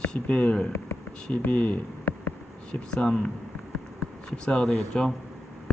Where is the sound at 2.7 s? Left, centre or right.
Centre.